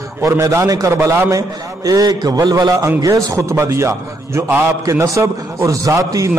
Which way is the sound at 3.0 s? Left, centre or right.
Right.